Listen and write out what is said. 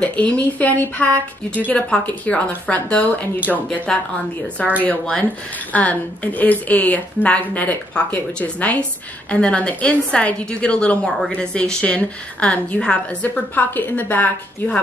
The Amy fanny pack, you do get a pocket here on the front though, and you don't get that on the Azaria one. It is a magnetic pocket, which is nice. And then on the inside, you do get a little more organization. You have a zippered pocket in the back. You have